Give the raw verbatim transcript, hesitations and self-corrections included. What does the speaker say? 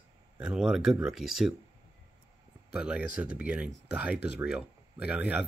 And a lot of good rookies too. But like I said at the beginning, the hype is real. Like, I mean, I've